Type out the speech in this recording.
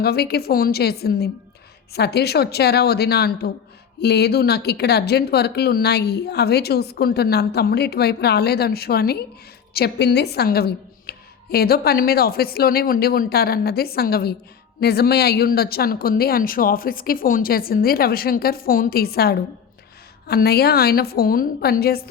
సంఘవికి phone చేసింది. సతీష్ వచ్చారా వదిన అంటూ. లేదు, నాకు ఇక్కడ అర్జెంట్ వర్కులు ఉన్నాయి, అవే చూసుకుంటున్నాను, తమ్ముడు ఇటువైపు రాలేదు అంశు అని చెప్పింది సంఘవి. ఏదో పని మీద ఆఫీస్లోనే ఉండి ఉంటారన్నది సంఘవి. నిజమే అయ్యుండొచ్చు అనుకుంది అంశు. ఆఫీస్కి ఫోన్ చేసింది. రవిశంకర్ ఫోన్ తీశాడు. అన్నయ్య, ఆయన ఫోన్ పనిచేస్తు.